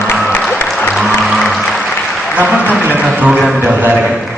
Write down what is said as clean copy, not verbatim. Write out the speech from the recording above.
നമ്മൾ തമ്മിലെന്ന പ്രോഗ്രാമിന്റെ അവതാരകൻ.